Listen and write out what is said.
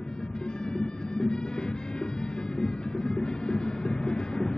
(no speech)